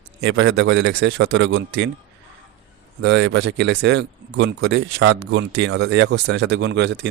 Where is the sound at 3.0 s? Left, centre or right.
Right.